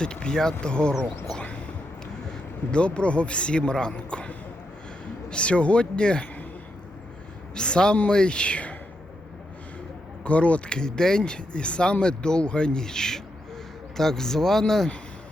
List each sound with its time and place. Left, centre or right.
0.0 s a man's voice: centre
1.4 s a sound: left
2.7 s a man's voice: left
7.5 s a man's voice: centre
10.2 s a man's voice: left
10.8 s speech: centre